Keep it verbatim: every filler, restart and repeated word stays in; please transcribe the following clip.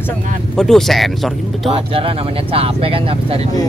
Waduh, sensor ini betul. Wajar lah, namanya capek kan habis cari duit.